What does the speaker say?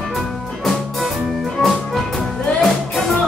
Come on.